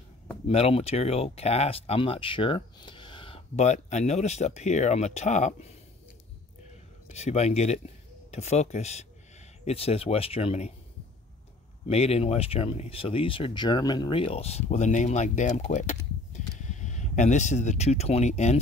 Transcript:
Metal material, cast, I'm not sure. But I noticed up here on the top, see if I can get it to focus, it says West Germany. Made in West Germany. So these are German reels with a name like Damn Quick. And this is the 220N.